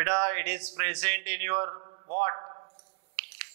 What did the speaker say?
Beta, it is present in your what?